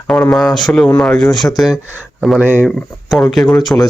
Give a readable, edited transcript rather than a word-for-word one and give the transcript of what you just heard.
আমার মা আসলে অন্য আরেকজনের সাথে মানে পরকীয়া করে চলে।